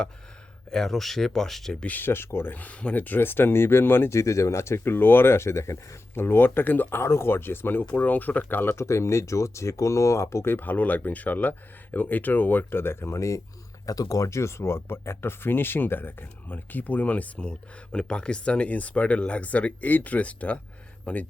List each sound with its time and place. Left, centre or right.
0.7 s speech: centre
1.9 s speech: left
2.6 s speech: left
4.1 s speech: left
6.1 s speech: left
7.0 s speech: left
7.9 s speech: left
8.7 s speech: left
10.4 s speech: left
13.1 s speech: left